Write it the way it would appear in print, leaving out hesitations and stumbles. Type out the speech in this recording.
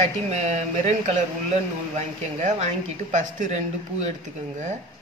இல்லாட்டி maroon colour உள்ள நூல் வாங்கிக்கோங்க. வாங்கிட்டு ஃபஸ்ட்டு 2 பூ எடுத்துக்கோங்க.